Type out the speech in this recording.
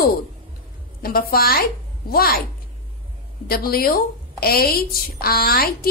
Number 5, white. W H I T.